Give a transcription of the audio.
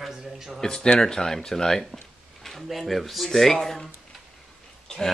It's dinner time tonight. And then We have steak. Saw them.